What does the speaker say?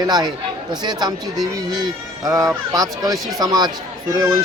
आहे. तसेच आमची देवी ही पाच कळशी समाज सूर्यवंशी.